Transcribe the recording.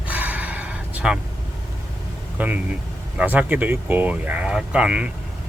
참, 그건 나사끼도 있고 약간.